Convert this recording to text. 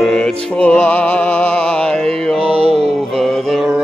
Birds fly over the